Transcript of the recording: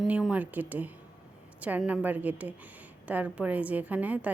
New মার্কেটে 4 number গেটে। তারপরে যে এখানে।